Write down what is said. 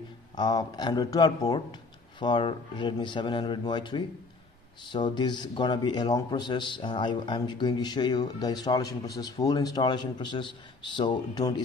Android 12 port for Redmi 7 and Redmi Y3. So this is gonna be a long process. I'm going to show you the installation process, full installation process, so don't